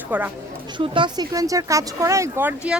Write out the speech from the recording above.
করা, সুতা সিকোয়েন্সের কাজ করা এই গর্জিয়াস।